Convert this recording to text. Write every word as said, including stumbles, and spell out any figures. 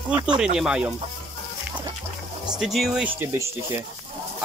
Kultury nie mają. Wstydziłyście byście się.